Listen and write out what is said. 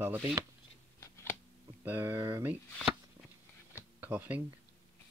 Vullaby, Burmy, Coughing.